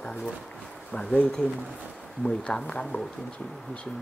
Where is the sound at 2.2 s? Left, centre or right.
Centre.